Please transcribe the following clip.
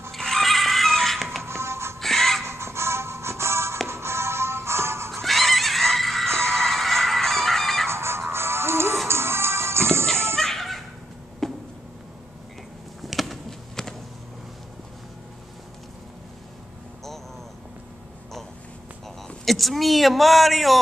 It's me, Mario!